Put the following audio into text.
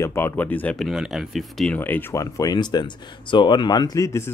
About what is happening on M15 or H1, for instance. So on monthly, this is